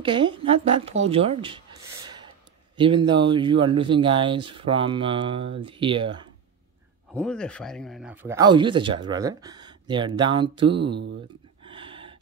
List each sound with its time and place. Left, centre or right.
0.0 s speech: centre
7.2 s speech: centre
10.8 s speech: right
11.6 s a sound: centre